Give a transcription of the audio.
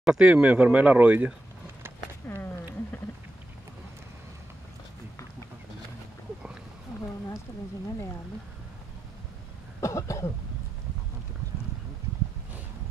Partido y me enfermé de las rodillas. Fue una vez que le enseñé a Leandro.